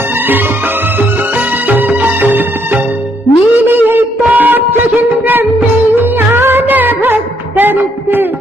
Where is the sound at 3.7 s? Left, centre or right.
Right.